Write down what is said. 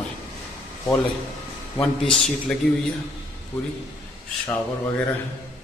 Hall है, 1 piece sheet लगी हुई है पूरी, शावर वगैरह है।